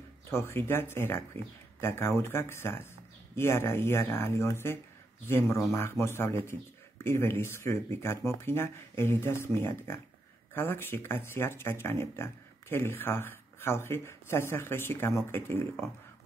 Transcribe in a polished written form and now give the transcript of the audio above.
თოხი და წერაქვი და გაუდგა გზას. იარა, იარა ალიონზე, მზემ რომ აღმოსავლეთით პირველი სხივები გადმოფინა, ელიდას მიადგა. ქალაქში კაცი არ ჭაჭანებდა, მთელი ხალხი სასახლეში გამოკეტილიყო.